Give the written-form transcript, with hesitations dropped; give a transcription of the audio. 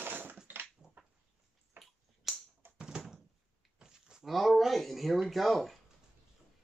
All right, and here we go.